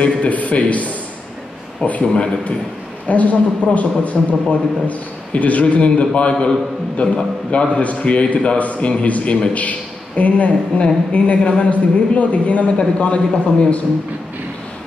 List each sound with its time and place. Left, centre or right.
0.0 s a man's voice: left